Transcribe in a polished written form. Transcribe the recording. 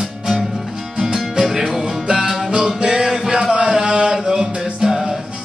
Me preguntan dónde fui a parar, dónde estás.